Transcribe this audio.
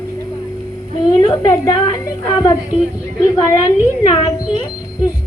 నేను పెద్దవాడిని కాబట్టి ఈ ఫలాన్ని నాకే.